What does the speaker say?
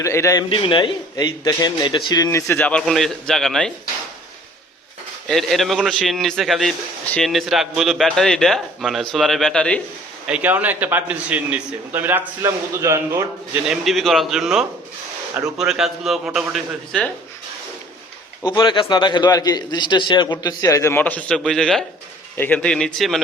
এটা এমডিবি নাই, এই দেখেন এটা সিঁড়ির নিচে যাবার কোনো জায়গা নাই। এরকম কোনো সিঁড়ির নিচে, খালি সিঁড়ির নিচে রাখবো হলো ব্যাটারি, এটা মানে সোলারের ব্যাটারি। এই কারণে একটা পাইপ নিচে সিঁড়ির নিচে কিন্তু আমি রাখছিলাম কিন্তু জয়েন্ট বোর্ড যে এমডিবি করার জন্য। আর উপরের কাজগুলো মোটামুটি হয়েছে, উপরের কাজ না দেখালেও আর কি জিনিসটা শেয়ার করতেছি। আর এই যে মোটর সুইচ রাখবো এই জায়গায়, এখান থেকে নিচ্ছি মানে।